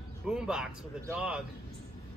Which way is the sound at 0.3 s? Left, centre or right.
Centre.